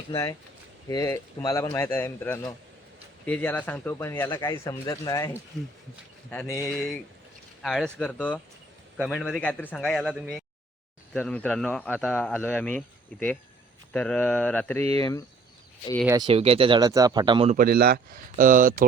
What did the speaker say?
नाही, हे तुम्हाला पण माहीत आहे मित्रांनो. तेच याला सांगतो, पण याला काही समजत नाही आणि आळस करतो. कमेंटमध्ये काहीतरी सांगा याला तुम्ही. तर मित्रांनो, आता आलो आहे आम्ही इथे. तर रात्री ह्या शेवग्याच्या झाडाचा फाटा म्हणून पडलेला. थोडं.